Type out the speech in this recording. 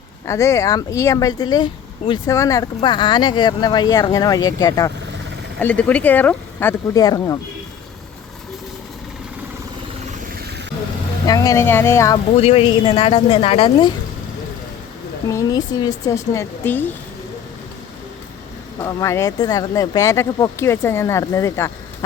അത് ഈ അമ്പലത്തിൽ ഉത്സവം നടക്കുമ്പോൾ ആന കയറുന്ന വഴി ഇറങ്ങുന്ന വഴിയൊക്കെ കേട്ടോ. അല്ല, ഇത് കൂടി കയറും, അത് കൂടി ഇറങ്ങും. അങ്ങനെ ഞാൻ ആ ഭൂതി വഴിയിൽ നിന്ന് നടന്ന് നടന്ന് മിനി സിവിൽ സ്റ്റേഷനെത്തി. മഴയത്ത് നടന്ന് പാൻറ്റൊക്കെ പൊക്കി വെച്ചാൽ ഞാൻ നടന്നത് കേട്ടോ.